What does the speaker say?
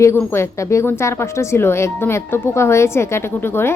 বেগুন কয়েকটা, বেগুন 4-5টা ছিল, একদম এত পোকা হয়েছে কেটে কুটে করে।